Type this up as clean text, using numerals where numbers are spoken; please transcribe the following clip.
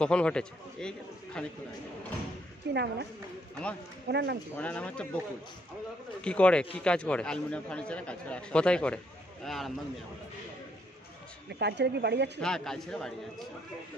কখন ঘটেছে? এই খানিকক্ষণ আগে। কি নাম ওনার? আমার? ওনার নাম কি? ওনার নাম হচ্ছে বকুল। কি করে, কি কাজ করে? অ্যালুমিনিয়াম ফার্নিচারে কাজ করে একসাথে। কোথায় করে? আরামবাগ মিয়াপাড়া। মানে কাজ ছেড়ে কি বাড়ি যাচ্ছে? হ্যাঁ, কাজ ছেড়ে বাড়ি যাচ্ছে।